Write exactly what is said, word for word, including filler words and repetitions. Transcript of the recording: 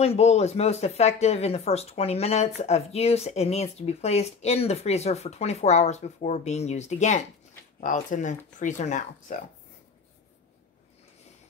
Bowl is most effective in the first twenty minutes of use and needs to be placed in the freezer for twenty-four hours before being used again. Well, it's in the freezer now, so.